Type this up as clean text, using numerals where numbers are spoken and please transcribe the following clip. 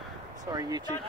Sorry, YouTube.